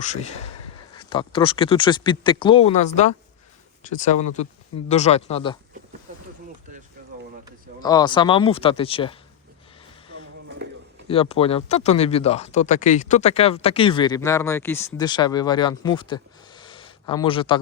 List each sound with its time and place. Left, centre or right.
0.0 s speech: left
7.8 s speech: centre
10.1 s a sound: right
11.1 s speech: centre